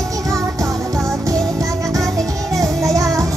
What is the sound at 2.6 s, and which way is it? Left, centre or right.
Music, right.